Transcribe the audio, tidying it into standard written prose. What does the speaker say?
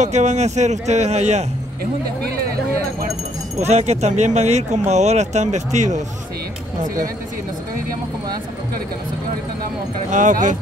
¿Qué van a hacer ustedes allá? Es un desfile del Día de Muertos. O sea que también van a ir como ahora están vestidos. Sí, posiblemente sí. Nosotros iríamos como danza folclórica. Nosotros ahorita andamos caracterizados.